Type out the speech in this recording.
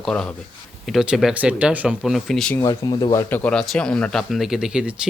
করা হবে। এটা হচ্ছে ব্যাক সাইডটা, সম্পূর্ণ ফিনিশিং ওয়ার্কের মধ্যে ওয়ার্কটা করা আছে। ওড়নাটা আপনাদেরকে দেখিয়ে দিচ্ছি।